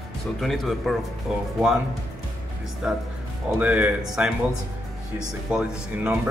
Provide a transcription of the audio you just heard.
So 20 to the power of 1 is that all the symbols, his equalities in number.